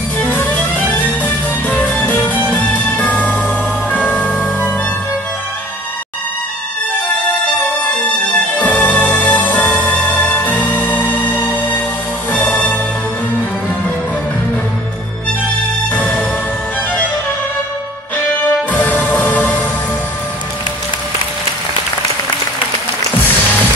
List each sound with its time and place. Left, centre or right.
0.2 s music: left
8.5 s music: centre
15.9 s music: centre
18.7 s music: left